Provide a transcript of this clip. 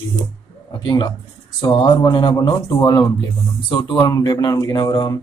0. ஓகேங்களா? So R1 என்ன பண்ணும்? 2 ஆல் மல்டிப்ளை பண்ணும். So 2 all multiply பண்ணால் நம்மளுக்கு என்ன வரும்?